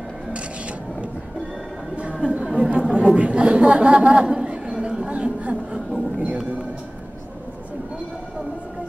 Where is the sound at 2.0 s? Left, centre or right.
Right.